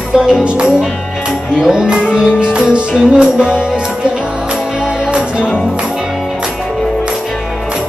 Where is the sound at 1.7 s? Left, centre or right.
Centre.